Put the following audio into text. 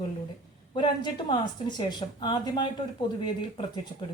ഒരു 5-8 മാസത്തിന് ശേഷം ആദ്യമായിട്ടൊരു പൊതുവേദിയിൽ പ്രത്യക്ഷപ്പെടുക.